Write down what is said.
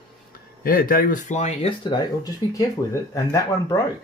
Yeah, Daddy was flying it yesterday. Oh, just be careful with it. And that one broke.